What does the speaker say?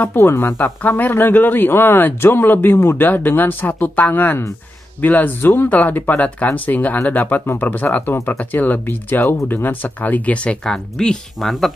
Pun mantap. Kamera dan galeri. Wah, zoom lebih mudah dengan satu tangan. Bila zoom telah dipadatkan sehingga Anda dapat memperbesar atau memperkecil lebih jauh dengan sekali gesekan. Bih, mantap.